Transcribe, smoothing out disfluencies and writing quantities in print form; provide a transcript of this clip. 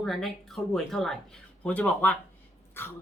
นั้นได้เขารวยเท่าไหร่ ผมจะบอกว่า